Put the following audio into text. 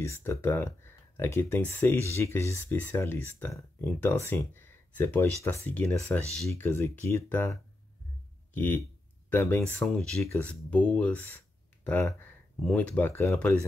Tá? Aqui tem 6 dicas de especialista. Então, assim, você pode estar seguindo essas dicas aqui, tá? Que também são dicas boas, tá? Muito bacana. Por exemplo,